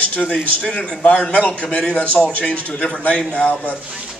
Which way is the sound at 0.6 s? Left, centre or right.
Left.